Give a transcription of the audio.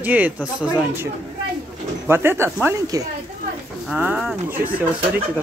Где это сазанчик? Вот этот маленький? А, ничего себе, вот смотрите.